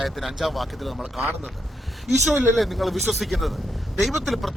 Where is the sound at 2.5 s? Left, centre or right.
Centre.